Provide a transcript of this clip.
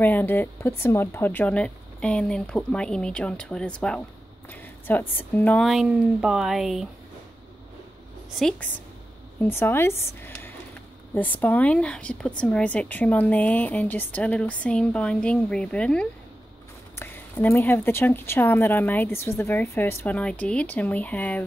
Around it, put some Mod Podge on it, and then put my image onto it as well. So it's 9 by 6 in size. The spine, just put some rosette trim on there and just a little seam binding ribbon. And then we have the chunky charm that I made. This was the very first one I did, and we have